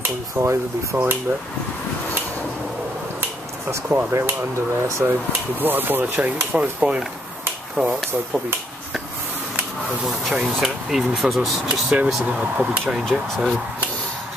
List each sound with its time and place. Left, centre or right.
0.4 s speech: right
4.1 s speech: right
4.8 s speech: right
5.6 s speech: right
6.1 s speech: right
10.0 s speech: centre
12.3 s speech: right
13.1 s speech: centre